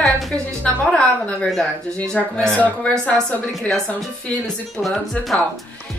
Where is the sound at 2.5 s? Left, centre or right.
Centre.